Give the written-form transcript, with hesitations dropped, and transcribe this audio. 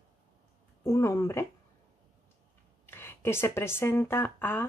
Un hombre que se presenta a